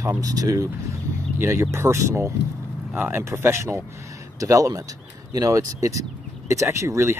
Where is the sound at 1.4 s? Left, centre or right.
Right.